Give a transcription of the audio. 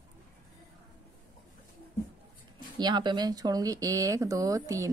यहाँ पे मैं छोड़ूंगी 1 2 3।